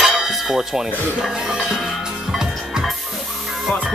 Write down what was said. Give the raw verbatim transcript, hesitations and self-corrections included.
It's four twenty.